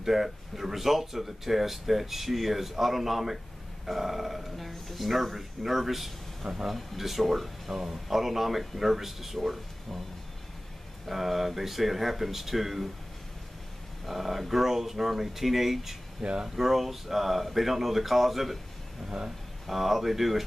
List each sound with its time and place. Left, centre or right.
0.0 s speech: centre
11.1 s speech: centre
14.0 s speech: centre
16.2 s speech: right
16.4 s speech: centre
19.0 s speech: right
19.6 s speech: centre